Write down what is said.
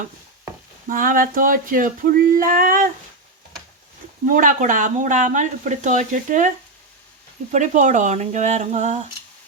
மாவை துவைச்சி ஃபுல்லாக மூடக்கூடாது, மூடாமல் இப்படி துவைச்சிட்டு இப்படி போடணும். இங்கே வேறுங்க.